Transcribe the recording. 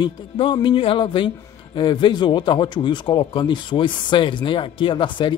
Então a Mini, ela vem vez ou outra a Hot Wheels colocando em suas séries, né? Aqui é da série.